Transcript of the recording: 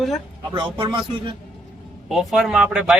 આપણે ઓફરમાં શું છે? ઓફરમાં આપણે બાય.